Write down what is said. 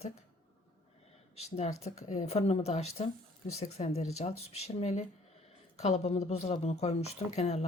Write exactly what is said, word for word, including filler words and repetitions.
Şimdi artık fırınımı da açtım. yüz seksen derece alt üst pişirmeli. Kalıbımı da buzdolabına koymuştum. Kenarlarına.